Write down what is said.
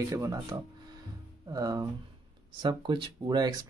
के बनाता हूँ। सब कुछ पूरा।